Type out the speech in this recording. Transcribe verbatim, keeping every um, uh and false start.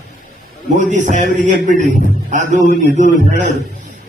ಮೋದಿ ಸಾಹೇಬರಿಗೆ ಬಿಡ್ರಿ, ಅದು ಇದು ಹೇಳೋದು.